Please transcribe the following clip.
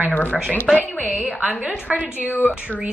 Kind of refreshing. But anyway, I'm gonna try to do